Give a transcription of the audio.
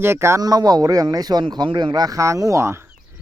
ยายการมาเว้าเรื่องในส่วนของเรื่องราคางัว